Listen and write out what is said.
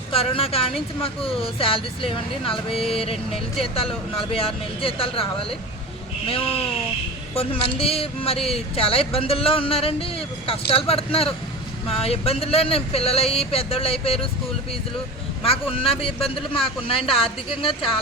Corona కానించి మాకు salaries లేవండి. 42 నెలల జీతాలు, 46 నెలల జీతాలు రావాలి. మేము కొంతమంది మరి చాలా ఇబ్బందుల్లో ఉన్నారండి, కష్టాలు పడుతున్నారు. మా ఇబ్బందుల్లోనే పిల్లలు అయ్యి పెద్దోళ్ళు అయిపోయారు. స్కూల్ ఫీజులు మాకు ఉన్న ఇబ్బందులు మాకు ఉన్నాయండి. ఆర్థికంగా చాలా.